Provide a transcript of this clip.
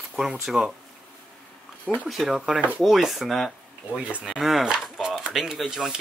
これも違う。大平赤レンガ多いっすね。多いですね。ね。やっぱレンゲが一番綺